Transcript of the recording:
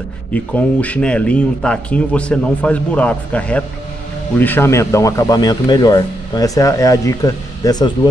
E com o chinelinho, um taquinho, você não faz buraco, fica reto o lixamento, dá um acabamento melhor. Então essa é a dica dessas duas.